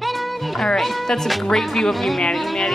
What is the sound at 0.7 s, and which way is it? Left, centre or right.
A woman's voice, centre.